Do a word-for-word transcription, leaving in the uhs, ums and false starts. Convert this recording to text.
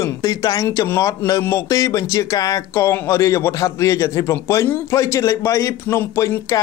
ទីតាំងចំណតនៅមុខទីបញ្ជាការកងរាជអាវុធហត្ថរាជធានីភ្នំពេញ ផ្លូវជាតិលេខបី ភ្នំពេញ។